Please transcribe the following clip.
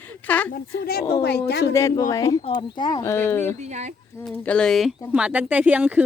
ค่ะ มันสู้แดดบ่ไหวจ้า โอ้สู้แดดบ่ไหว มันเป็นงัวผมอ่อนจ้า เออ ก็เลยมาตั้งแต่เที่ยงคืน